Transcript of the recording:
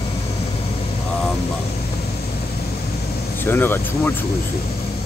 아마 전어가 춤을 추고 있어요.